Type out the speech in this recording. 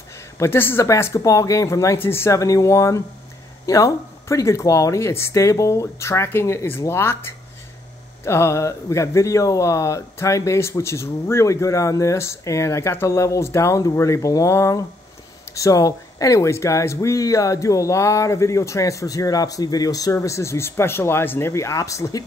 But this is a basketball game from 1971. You know, pretty good quality. It's stable. Tracking is locked. We got video time base, which is really good on this. And I got the levels down to where they belong. So anyways, guys, we do a lot of video transfers here at Obsolete Video Services. We specialize in every obsolete